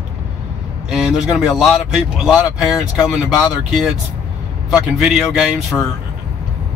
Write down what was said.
And there's going to be a lot of people, a lot of parents coming to buy their kids fucking video games for